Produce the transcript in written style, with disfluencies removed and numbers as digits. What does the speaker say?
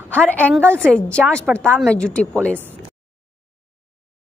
हर angle से जांच पड़ताल में जुटी पुलिस।